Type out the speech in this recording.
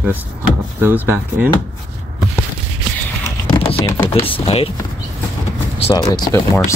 Just pop those back in. Same for this side, so that way it's a bit more